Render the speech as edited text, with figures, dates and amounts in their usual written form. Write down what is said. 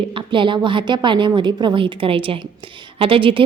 आपल्याला वाहत्या पाण्यामध्ये प्रवाहित करायचे आहे. आता जिथे